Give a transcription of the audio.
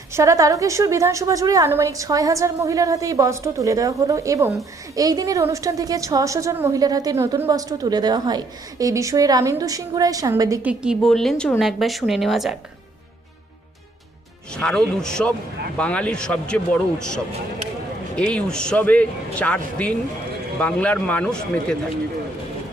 সারা তারকেশ্বর বিধানসভা জুড়ে আনুমানিক 6000 মহিলার হাতে এই বস্ত্র তুলে দেওয়া হলো এবং এই দিনের অনুষ্ঠান থেকে 600 জন মহিলার হাতে নতুন বস্ত্র তুলে দেওয়া হয়। এই বিষয়ে রামেন্দু সিংহ রায় সাংবাদিককে কি বললেন, চলুন একবার শুনে নেওয়া যাক। শারদ উৎসব বাঙালির সবচেয়ে বড় উৎসব। এই উৎসবে 4 দিন বাংলার মানুষ মেতে থাকে।